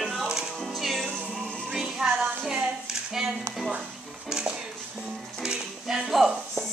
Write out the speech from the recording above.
2, 3, hat on head, and 1, 2, 3, and pose.